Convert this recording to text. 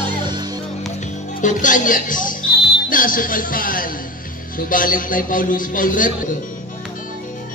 To Cañas. Nasupalpal. Subalit may Paulus Paul Rep.